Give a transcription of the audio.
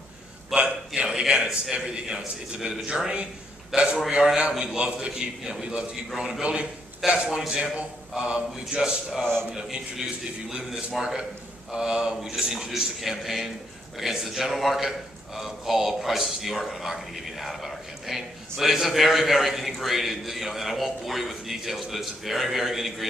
But, you know, again, it's a bit of a journey. That's where we are now. We'd love to keep, you know, we'd love to keep growing and building. That's one example. We just, you know, introduced, if you live in this market, we just introduced a campaign against the general market called Priceless New York. And I'm not going to give you an ad about our campaign, but it's a very, very integrated, you know, and I won't bore you with the details, but it's a very, very integrated.